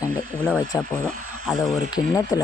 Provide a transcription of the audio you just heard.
இவ்வளோ வச்சா போதும். அதை ஒரு கிண்ணத்தில்.